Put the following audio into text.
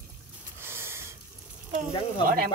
Bữa em.